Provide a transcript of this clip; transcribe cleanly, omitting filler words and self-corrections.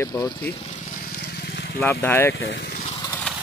बहुत ही लाभदायक है।